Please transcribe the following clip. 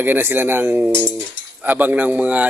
Lagay na sila ng abang ng mga.